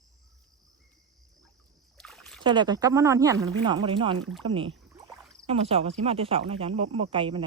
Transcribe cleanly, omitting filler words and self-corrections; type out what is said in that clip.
ใช่แล้วก็กลับมานอนเฮียนพุ่นพี่น้อง บ่ได้นอนกับนี่ ยามมื้อเช้าก็สิมาแต่เช้านะจ๊ะ บ่ไกลปานใด